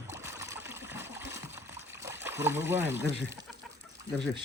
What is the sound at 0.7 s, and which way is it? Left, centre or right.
Stream, centre.